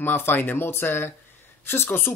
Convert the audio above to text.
Ma fajne moce, wszystko super.